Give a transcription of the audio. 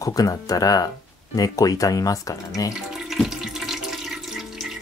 濃くなったら根っこ傷みますからね。